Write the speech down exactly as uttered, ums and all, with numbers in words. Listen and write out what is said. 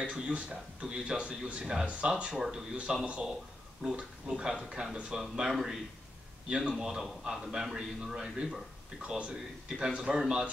To use that? Do you just use it as such, or do you somehow look, look at the kind of uh, memory in the model and the memory in the Rhine River? Because it depends very much.